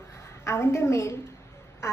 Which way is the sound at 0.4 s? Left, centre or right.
Left.